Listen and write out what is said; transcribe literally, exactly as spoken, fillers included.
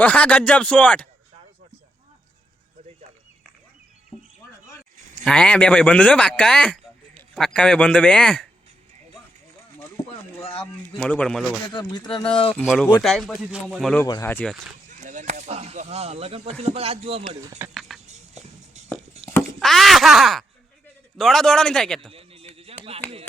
હા, ગજબ શોટ. હા, બે ભાઈ બંધ છે, પાક્કા પાક્કા બે બંધ બે. મળવું પડે, મળવું પડે. મિત્રને મળવું બહુ ટાઈમ પછી જોવા મળ્યું. મળવું પડે, સાચી વાત છે. હા, લગન પછી લગભગ આજ જોવા મળ્યું. આહા! દોડા દોડા નહીં થાય કે.